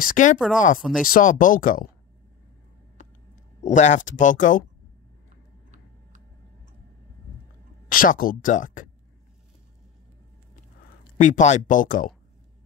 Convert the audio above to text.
Scampered off when they saw Boko, laughed Boko. Chuckled Duck, replied Boko.